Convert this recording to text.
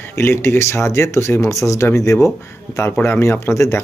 ইলেকট্রিকের সাহায্যে। তো সেই মাসাজটা আমি দেবো, তারপরে আমি আপনাদের।